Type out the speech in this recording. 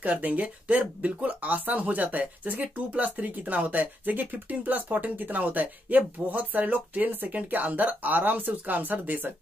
कर देंगे तो यार बिल्कुल आसान हो जाता है। जैसे कि 2 + 3 कितना होता है, जैसे कि 15 + 14 कितना होता है, ये बहुत सारे लोग 10 सेकंड के अंदर आराम से उसका आंसर दे सकते।